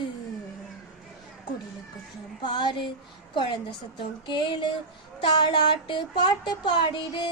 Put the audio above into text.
குடிலு கொஞ்சம் பாரு, குழந்தை சத்தம் கேளு, தாளாட்டு பாட்டு பாடிடு.